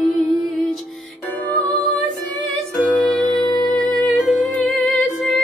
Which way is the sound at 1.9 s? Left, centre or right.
Centre.